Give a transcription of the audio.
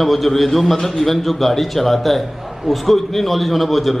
बहुत ज़रूरी है। जो मतलब इवन जो गाड़ी चलाता है उसको इतनी नॉलेज होना बहुत ज़रूरी।